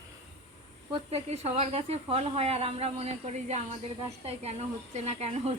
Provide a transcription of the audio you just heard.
প্রত্যেকে সবার গাছে ফল হয়, আর আমরা মনে করি যে আমাদের গাছটাই কেন হচ্ছে না, কেন।